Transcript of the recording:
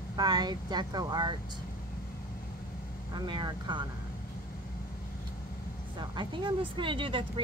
By DecoArt Americana. So I think I'm just going to do the three.